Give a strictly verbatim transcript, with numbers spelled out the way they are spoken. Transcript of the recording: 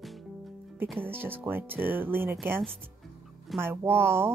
because it's just going to lean against my wall.